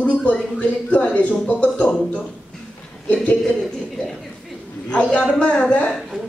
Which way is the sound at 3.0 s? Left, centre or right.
Left.